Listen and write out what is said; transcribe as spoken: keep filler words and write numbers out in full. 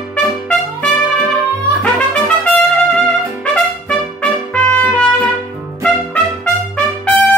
(no speech)